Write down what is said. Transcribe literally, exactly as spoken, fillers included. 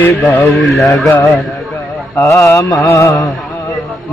বাউলা গান আমার।